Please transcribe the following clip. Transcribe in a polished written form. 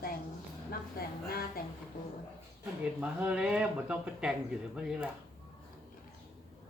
แต่ง มักแต่งหน้าแต่งตัว มันเฮ็ดมาเฮ้อแล้ว บ่ต้องไปแต่งอยู่เลยมันนี่ละ